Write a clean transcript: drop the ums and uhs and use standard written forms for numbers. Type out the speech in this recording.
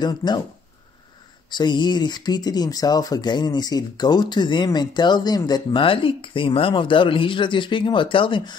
Don't know. So he repeated himself again and he said, go to them and tell them that Malik, the Imam of Darul Hijrah you're speaking about, tell them,